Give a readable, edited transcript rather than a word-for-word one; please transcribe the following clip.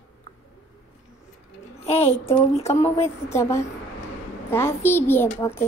Hey, Toby, ¿cómo fue su trabajo? Casi bien, porque